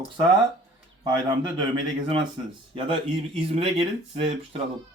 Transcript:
Yoksa bayramda dövmeyle gezemezsiniz. Ya da İzmir'e gelin, size yapıştıralım.